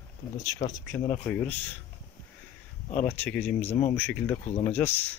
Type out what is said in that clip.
Bunu da çıkartıp kenara koyuyoruz. Araç çekeceğimiz zaman bu şekilde kullanacağız.